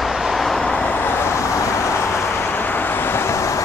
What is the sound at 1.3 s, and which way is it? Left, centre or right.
Vehicle, left.